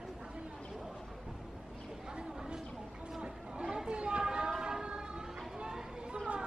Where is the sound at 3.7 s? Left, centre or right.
Right.